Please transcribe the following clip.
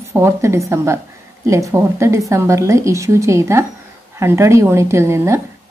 4th December അല്ലേ? 4th ഡിസംബറിൽ issue ചെയ്ത 100 യൂണിറ്റിൽ നിന്ന്.